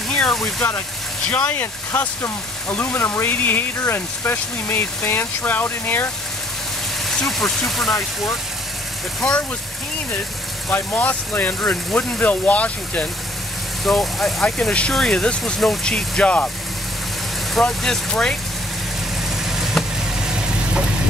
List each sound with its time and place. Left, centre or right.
0.1 s speech: centre
2.7 s speech: left
7.1 s speech: centre
10.7 s speech: left
13.8 s speech: centre
14.4 s speech: centre
17.6 s speech: centre
19.4 s vehicle: centre